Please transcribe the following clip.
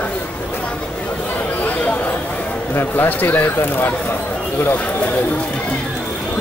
మేము ప్లాస్టిక్ రహితాన్ని వాడుతున్నాం. ఇది కూడా.